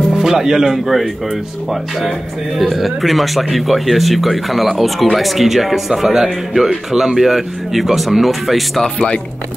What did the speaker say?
I feel like yellow and grey goes quite sick. Yeah. Pretty much like you've got here, so you've got your kind of like old school like ski jackets, stuff like that. Your Columbia, you've got some North Face stuff, like.